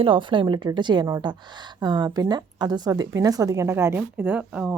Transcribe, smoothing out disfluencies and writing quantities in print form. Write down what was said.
Law ഫ്ലെയിമിലിട്ടിട്ട് ചെയ്യണം കേട്ടോ. പിന്നെ ശ്രദ്ധിക്കേണ്ട കാര്യം, ഇത്.